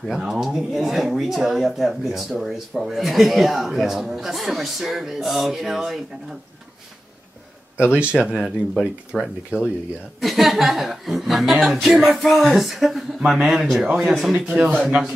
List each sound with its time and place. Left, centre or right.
0.2 s speech: centre
7.9 s speech: centre
8.4 s speech: centre
9.5 s a man's voice: right
10.2 s speech: centre
14.5 s a man's voice: right